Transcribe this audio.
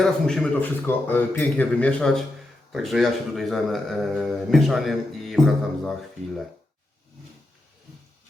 Teraz musimy to wszystko pięknie wymieszać, także ja się tutaj zajmę mieszaniem i wracam za chwilę.